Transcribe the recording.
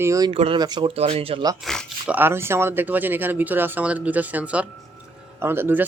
নিয়েও ইনকোডারের ব্যবসা করতে পারেন ইনশাল্লাহ। তো আর হচ্ছে আমাদের দেখতে পাচ্ছেন এখানে ভিতরে আছে আমাদের দুইটা সেন্সর, আমাদের দুইটা।